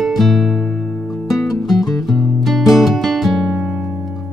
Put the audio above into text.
(no speech)